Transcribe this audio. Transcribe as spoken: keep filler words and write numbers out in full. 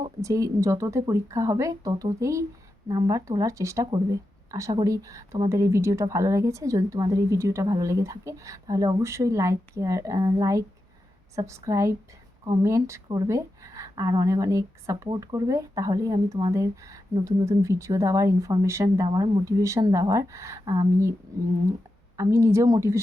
যেই যততে পরীক্ষা হবে তততেই নাম্বার তোলার চেষ্টা করবে। আশা করি তোমাদের এই ভিডিওটা ভালো লেগেছে। যদি তোমাদের এই ভিডিওটা ভালো লেগে থাকে, তাহলে অবশ্যই like, care like, subscribe, comment করবে আর অনেক অনেক সাপোর্ট করবে। তাহলেই আমি তোমাদের নতুন নতুন ভিডিও দেওয়ার, ইনফরমেশান দেওয়ার, মোটিভেশান দেওয়ার, আমি আমি নিজেও মোটিভেশন।